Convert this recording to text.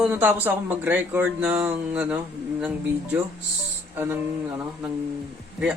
Natapos ako mag-record ng video, ng.